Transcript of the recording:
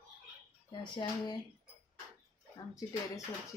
अशी आहे आमची टेरेसवरची.